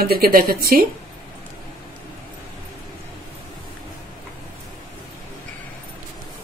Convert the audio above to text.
আপনাদেরকে দেখাচ্ছি।